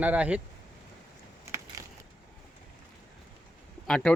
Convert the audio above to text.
आहेत. आठवड्या.